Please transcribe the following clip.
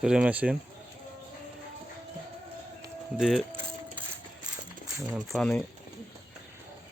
Spray machine দিয়ে এখন পানি।